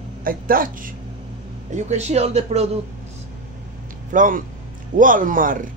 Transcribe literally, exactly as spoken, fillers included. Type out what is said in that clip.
I touch, and you can see all the products from Walmart.